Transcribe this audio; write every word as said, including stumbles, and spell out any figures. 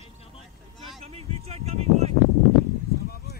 Coming, big shot coming, boy.